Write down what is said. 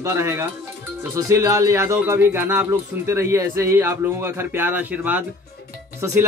रहेगा। तो शशिलाल यादव का भी गाना आप लोग सुनते रहिए, ऐसे ही आप लोगों का खैर प्यार आशीर्वाद शशि।